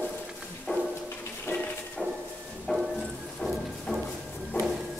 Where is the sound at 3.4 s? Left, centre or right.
Left.